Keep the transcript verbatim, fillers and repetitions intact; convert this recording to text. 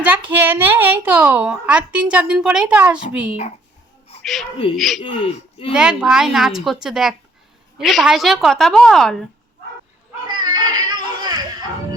যা খেয়ে নে, এই তো আর তিন চার দিন পরেই তো আসবি। দেখ ভাই নাচ করছে, দেখ। এই ভাইয়ের সঙ্গে কথা বল।